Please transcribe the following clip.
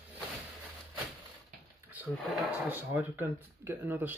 So we put that to the side. We're going to get another